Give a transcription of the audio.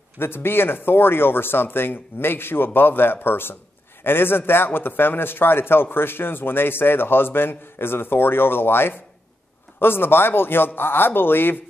That to be an authority over something makes you above that person. And isn't that what the feminists try to tell Christians when they say the husband is an authority over the wife? Listen, the Bible, I believe